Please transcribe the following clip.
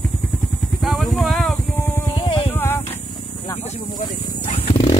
Bitawan mo ha, huwag mo ano ha. Hindi kasi bumukat eh.